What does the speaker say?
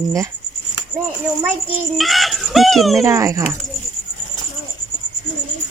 นะ แม่หนูไม่กิน ไม่กินไม่ได้ค่ะ